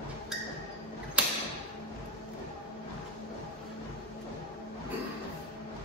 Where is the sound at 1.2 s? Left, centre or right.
Centre.